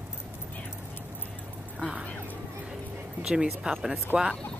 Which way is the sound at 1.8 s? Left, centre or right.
Centre.